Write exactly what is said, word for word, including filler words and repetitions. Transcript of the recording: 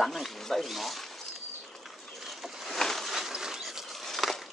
Rắn này thì bẫy của nó.